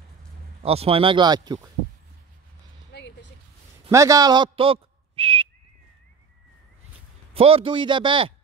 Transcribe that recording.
Azt majd meglátjuk. Megállhattok! Fordulj ide be!